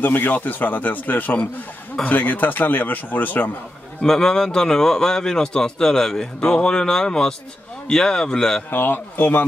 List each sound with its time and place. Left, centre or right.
0.0 s a man's voice: left
4.0 s a man's voice: centre
8.6 s a man's voice: left